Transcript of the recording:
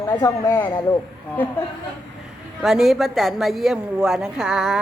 นะช่องแม่นะลูก วันนี้ป้าแตนมาเยี่ยมวัวนะคะ